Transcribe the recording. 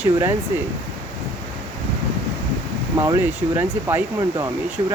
शिवरायांचे मावळे, शिवरायांचे पाईक म्हणतो आम्ही.